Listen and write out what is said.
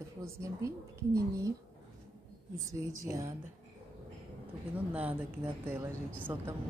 Florzinha bem pequenininha, esverdeada. Tô vendo nada aqui na tela, gente, só tá.